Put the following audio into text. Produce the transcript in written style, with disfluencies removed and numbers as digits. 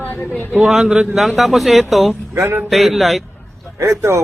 200 lang. Tapos ito, Ganun din. Tail light. Ito,